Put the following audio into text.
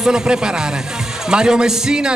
Possono preparare. Mario Messina.